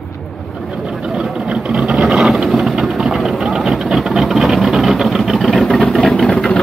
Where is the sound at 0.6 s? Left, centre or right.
Centre.